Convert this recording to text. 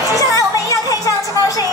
接下来我们一样看一下，请到是。